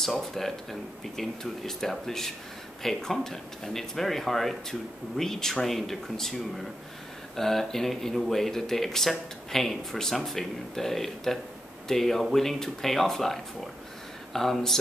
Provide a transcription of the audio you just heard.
Solve that and begin to establish paid content. And it's very hard to retrain the consumer in a way that they accept paying for something that they are willing to pay offline for.